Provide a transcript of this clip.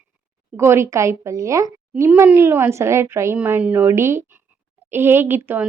ಗೋರಿಕಾಯಿ ಪಲ್ಯ. ನಿಮ್ಮನೇಲೂ ಒಂದ್ಸಲ ಟ್ರೈ ಮಾಡಿ ನೋಡಿ ಹೇಗಿತ್ತು.